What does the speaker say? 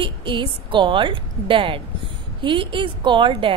Is called dad. He is called dad.